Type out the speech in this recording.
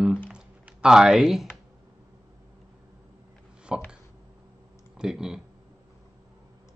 I. Fuck. Tik nu.